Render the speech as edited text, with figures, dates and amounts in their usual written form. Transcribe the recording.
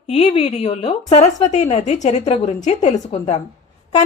ఈ వీడియోలో సరస్వతి నది చరిత్ర గురించి తెలుసుకుందాం.